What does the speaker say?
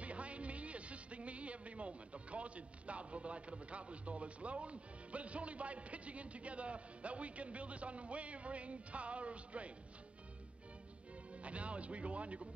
Behind me, assisting me every moment. Of course, it's doubtful that I could have accomplished all this alone, but it's only by pitching in together that we can build this unwavering tower of strength. And now, as we go on, you can.